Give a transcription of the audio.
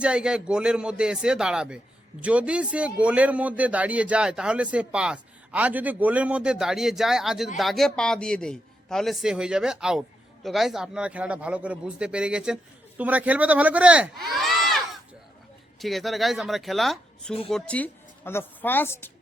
জায়গায় গোলের মধ্যে এসে দাঁড়াবে। যদি সে গোলের মধ্যে দাঁড়িয়ে যায় তাহলে সে পাস, আর যদি গোলের মধ্যে দাঁড়িয়ে যায় আর যদি দাগে পা দিয়ে দেয় তাহলে সে হয়ে যাবে আউট। তো গাইজ, আপনারা খেলাটা ভালো করে বুঝতে পেরে গেছেন। তোমরা খেলবে তো ভালো করে? ঠিক আছে, তাহলে গাইজ আমরা খেলা শুরু করছি। আমরা ফার্স্ট।